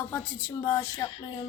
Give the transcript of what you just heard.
AFAD için bağış yapmayı.